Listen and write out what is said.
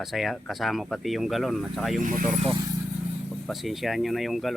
Kasama pati yung galon at saka yung motor ko. Pagpasensyahan nyo na yung galon.